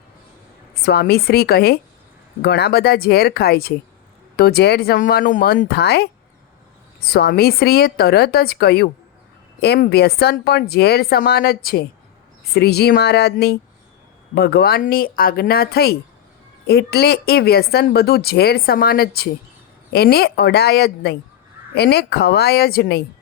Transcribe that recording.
સ્વામીશ્રી કહે, ઘણા બધા ઝેર ખાય છે તો ઝેર જમવાનું મન થાય? સ્વામીશ્રીએ તરત જ કહ્યું, એમ વ્યસન પણ ઝેર સમાન જ છે. શ્રીજી મહારાજની, ભગવાનની આજ્ઞા થઈ એટલે એ વ્યસન બધું ઝેર સમાન જ છે. એને અડાય જ નહીં, એને ખવાય જ નહીં.